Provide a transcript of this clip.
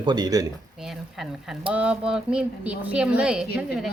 พอดีเลยนี่ แม่นขันบ่มีติดเค็มเลยมันจะเป็น